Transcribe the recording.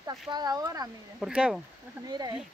Tapada ahora, mire. ¿Por qué vos? Mire.